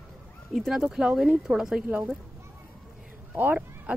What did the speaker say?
इतना तो खिलाओगे नहीं, थोड़ा सा ही खिलाओगे। और।